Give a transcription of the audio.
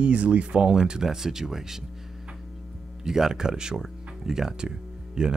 Easily fall into that situation. You got to cut it short. You got to.